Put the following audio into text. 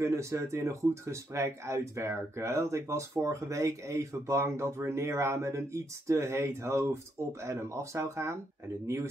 Kunnen ze het in een goed gesprek uitwerken? Want ik was vorige week even bang dat Rhaenyra met een iets te heet hoofd op Adam af zou gaan. En het nieuws.